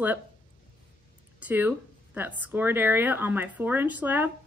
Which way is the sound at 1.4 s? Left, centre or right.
Centre.